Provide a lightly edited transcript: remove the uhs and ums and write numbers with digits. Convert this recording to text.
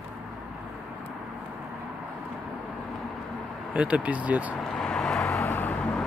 Это пиздец.